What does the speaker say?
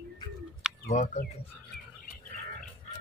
वाह।